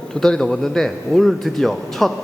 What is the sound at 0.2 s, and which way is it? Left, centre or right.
A man's voice, centre.